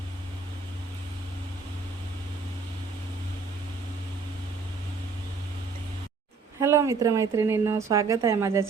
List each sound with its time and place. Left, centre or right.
6.6 s speech: centre